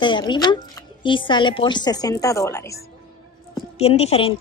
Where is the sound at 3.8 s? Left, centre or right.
Centre.